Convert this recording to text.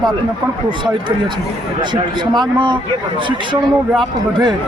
બાપને પણ પ્રોત્સાહિત કરીએ છીએ. સમાજમાં શિક્ષણનો વ્યાપ વધે.